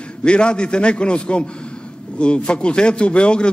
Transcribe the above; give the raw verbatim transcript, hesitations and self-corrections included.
Vi radite na Ekonomskom fakultetu u Beogradu.